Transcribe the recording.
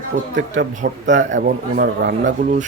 প্রত্যেকটা ভর্তা এবং ওনার রান্নাগুলো।